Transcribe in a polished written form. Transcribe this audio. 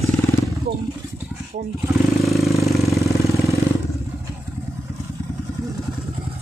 Kom, kom.